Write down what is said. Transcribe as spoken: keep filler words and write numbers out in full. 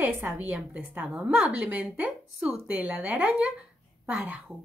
Les habían prestado amablemente su tela de araña para jugar.